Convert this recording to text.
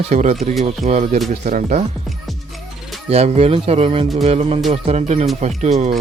శివరాత్రికి ఉత్సవాలు జరిపిస్తారంట. 50,000 నుంచి 60,000 మంది వస్తారంటే నేను ఫస్ట్.